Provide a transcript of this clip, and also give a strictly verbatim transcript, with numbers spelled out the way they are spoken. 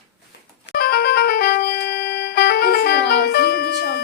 Of ya, zil de çaldı.